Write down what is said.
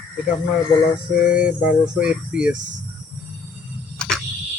এটা আপনার বলা আছে 1200 FPS।